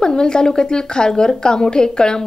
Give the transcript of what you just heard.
पनवेल तालुक्यातील खारघर, कामोठे, कळंब.